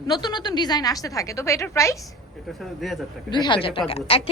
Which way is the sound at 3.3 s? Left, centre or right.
Centre.